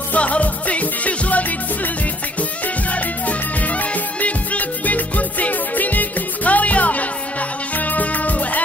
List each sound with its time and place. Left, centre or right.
0.1 s music: left
2.9 s music: left